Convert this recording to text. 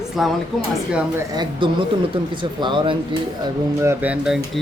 আসসালামু আলাইকুম। আজকে আমরা একদম নতুন নতুন কিছু ফ্লাওয়ার আংটি এবং ব্যান্ড আংটি।